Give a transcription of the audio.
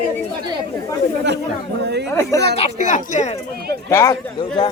टाक.